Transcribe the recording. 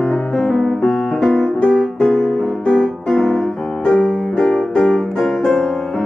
(no speech)